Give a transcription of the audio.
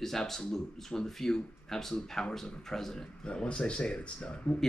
is absolute. It's one of the few absolute powers of a president. Now, once they say it, it's done.